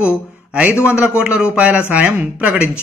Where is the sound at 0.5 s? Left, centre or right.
Right.